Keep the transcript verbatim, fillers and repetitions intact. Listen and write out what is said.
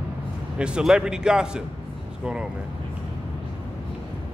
And celebrity gossip. What's going on, man?